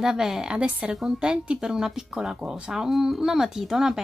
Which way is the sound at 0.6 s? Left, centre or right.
Right.